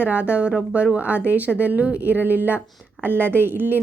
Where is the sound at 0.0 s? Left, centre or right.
Right.